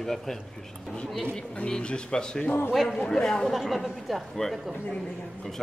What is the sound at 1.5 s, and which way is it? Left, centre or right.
Speech, centre.